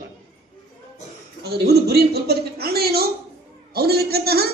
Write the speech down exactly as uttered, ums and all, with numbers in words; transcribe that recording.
ಆದರೆ ಇವನು ಗುರಿಯನ್ನು ತಲುಪೋದಕ್ಕೆ ಕಾರಣ ಏನು? ಅವನಲ್ಲಿರ್ತಕ್ಕಂತಹ.